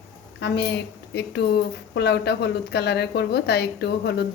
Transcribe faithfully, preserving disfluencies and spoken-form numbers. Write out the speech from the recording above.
আমি একটু পোলাওটা হলুদ কালারের করব, তাই একটু হলুদ।